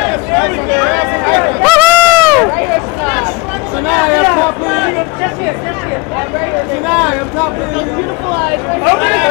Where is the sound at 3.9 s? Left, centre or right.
Centre.